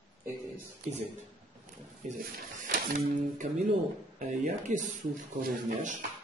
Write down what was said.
It is. Is it. Is it. Kamilu, jakie słówko również?